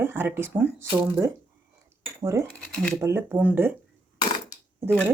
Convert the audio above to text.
அரை டீஸ்பூன் சோம்பு, ஒரு 5 பல் பூண்டு, இது ஒரு